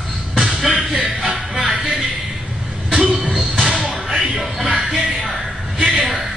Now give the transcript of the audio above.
Good kick. Come on, kick it. One more, ready, go. Come on, kick it hard. Kick it hard.